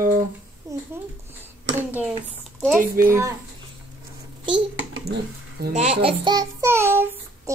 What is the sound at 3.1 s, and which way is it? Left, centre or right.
Speech, centre.